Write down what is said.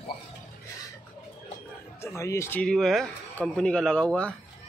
तो भाई ये स्टीरियो है, कंपनी का लगा हुआ।